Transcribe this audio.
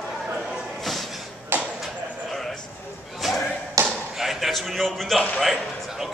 All right. All right, that's when you opened up, right?